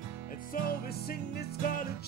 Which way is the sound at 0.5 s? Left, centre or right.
Centre.